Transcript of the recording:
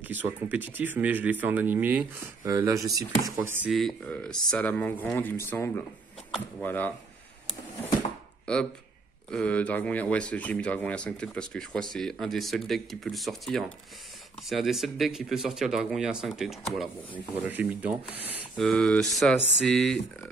Qu'il soit compétitif, mais je l'ai fait en animé. Là, je sais plus, je crois que c'est Salamandgrande, il me semble. Voilà. Hop. Dragon, ouais, j'ai mis Dragon 5 têtes parce que je crois que c'est un des seuls decks qui peut le sortir. C'est un des seuls decks qui peut sortir le Dragon 5 têtes. Voilà, bon, donc voilà, j'ai mis dedans. Ça, c'est.